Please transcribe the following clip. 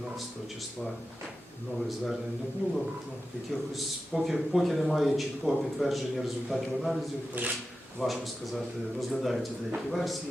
12 числа нових звернень не було. Ну, якихось, поки немає чіткого підтвердження результатів аналізів, то важко сказати, розглядаються деякі версії.